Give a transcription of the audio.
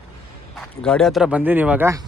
ಗಾಡಿ ಹತ್ರ ಬಂದೀನಿ ಇವಾಗ.